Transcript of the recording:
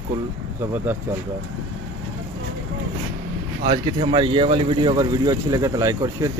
बिल्कुल ज़बरदस्त चल रहा है। आज की थी हमारी ये वाली वीडियो। अगर वीडियो अच्छी लगे तो लाइक और शेयर।